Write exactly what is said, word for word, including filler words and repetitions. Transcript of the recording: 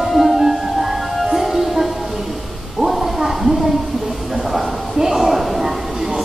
の電車は通勤特急大阪梅田行きです。停車駅は。